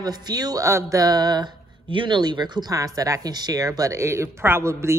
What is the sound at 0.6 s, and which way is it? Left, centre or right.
Speech, right.